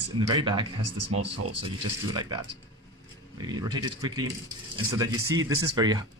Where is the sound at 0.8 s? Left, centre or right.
Right.